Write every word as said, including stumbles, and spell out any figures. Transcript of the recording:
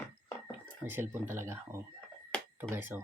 May cellphone talaga. Oh. Ito guys, oh.